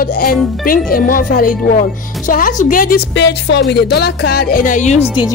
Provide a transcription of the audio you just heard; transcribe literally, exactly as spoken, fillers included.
And bring a more valid one. So I had to get this paid for with a dollar card and I used it.